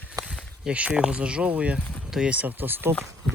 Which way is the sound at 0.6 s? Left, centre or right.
Centre.